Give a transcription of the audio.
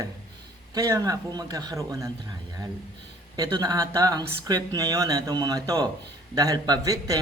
Kaya nga po magkakaroon ng trial. Ito na ata ang script ngayon na itong mga ito. Dahil pa-victim.